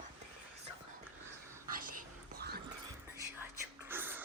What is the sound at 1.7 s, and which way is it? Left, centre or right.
Dog, right.